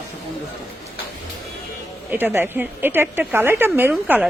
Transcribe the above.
এটা দেখেন, এটা একটা কালার, এটা মেরুন কালার।